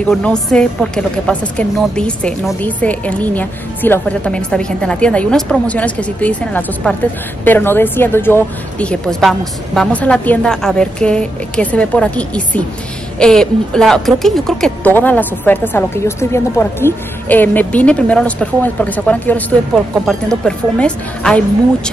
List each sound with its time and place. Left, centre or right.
0.0 s a woman's voice: centre